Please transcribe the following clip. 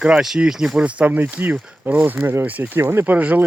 Кращі їхні представників, розміри ось які. Вони пережили.